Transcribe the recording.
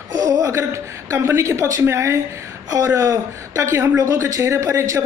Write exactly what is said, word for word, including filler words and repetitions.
वो अगर कंपनी के पक्ष में आए और ताकि हम लोगों के चेहरे पर एक जब।